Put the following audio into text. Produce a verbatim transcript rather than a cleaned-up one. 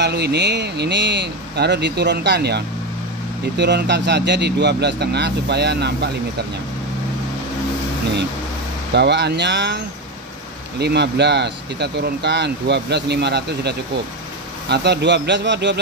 Lalu ini ini harus diturunkan ya. Diturunkan saja di dua belas setengah supaya nampak limiternya. Nih, bawaannya lima belas, kita turunkan dua belas lima ratus sudah cukup. Atau dua belas atau dua belas.